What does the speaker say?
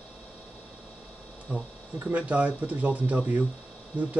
Oh, increment die, put the result in W, move